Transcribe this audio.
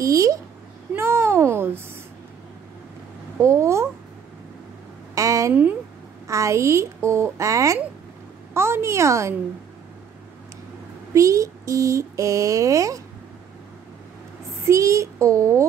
E nose. O N I O N onion. P E A C O.